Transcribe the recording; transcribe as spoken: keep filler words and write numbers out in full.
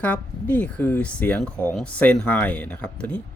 ครับนี่คือเสียงของ Sennheiser นะครับตัวนี้